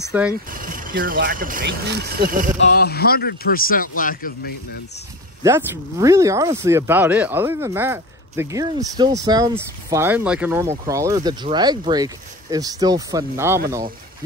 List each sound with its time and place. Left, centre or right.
0.1 s speech: centre
0.5 s speech: right
2.6 s speech: left
5.4 s speech: centre